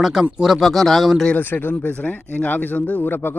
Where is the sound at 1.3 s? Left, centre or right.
Left.